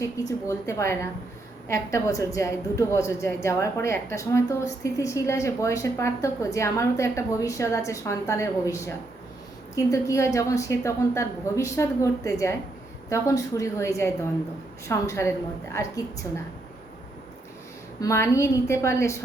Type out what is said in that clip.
কিছু বলতে পারে না। একটা বছর যায়, দুটো বছর যায়, যাওয়ার পরে একটা সময় তো স্থিতিশীল আসে, বয়সের পার্থক্য, যে আমারও তো একটা ভবিষ্যৎ আছে, সন্তানের ভবিষ্যৎ। কিন্তু কী হয়, যখন সে তখন তার ভবিষ্যৎ গড়তে যায়, তখন শুরু হয়ে যায় দ্বন্দ্ব সংসারের মধ্যে, আর কিচ্ছু না। মানিয়ে নিতে পারলে।